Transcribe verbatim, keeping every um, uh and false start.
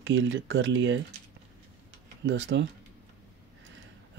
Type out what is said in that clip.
कर लिया है दोस्तों।